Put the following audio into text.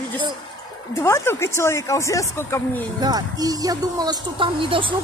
Видишь, два только человека, а уже сколько мнений. Да, и я думала, что там не должно.